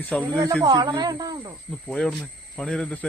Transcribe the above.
വല്ല കോളറ ഉണ്ടാവുണ്ടോ? ഒന്ന് പോയവിടുന്ന് പണിയെന്റെ.